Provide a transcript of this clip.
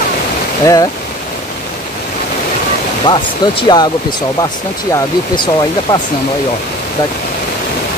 É. Bastante água, pessoal, bastante água. E o pessoal ainda passando aí, ó.